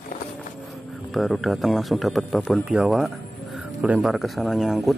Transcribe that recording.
Baru datang langsung dapat babon biawak, lempar ke sana nyangkut.